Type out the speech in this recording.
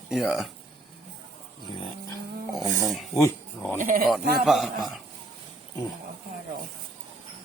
Yeah. อ๋อ อุ้ยร้อน อ๋อนี่ผ้า เอาผ้ารอง